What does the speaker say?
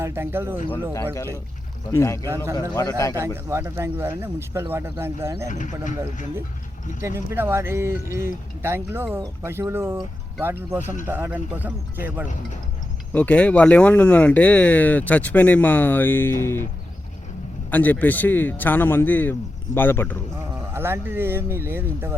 ట్యాంకర్లు ఇందులో పడతాయి. దాని సందర్భంగా వాటర్ ట్యాంక్ ద్వారానే, municipal water tank ద్వారానే నింపడం జరుగుతుంది. ఇట్లా నింపిన ఈ ట్యాంకులో పశువులు వాటర్ కోసం తాగడానికి కోసం చేయబడుతుంది. ఓకే, వాళ్ళు ఏమంటున్నారంటే చచ్చిపోయినాయి మా ఈ అని చెప్పేసి చాలా మంది బాధపడ్డరు. అలాంటిది ఏమీ లేదు ఇంతవరకు.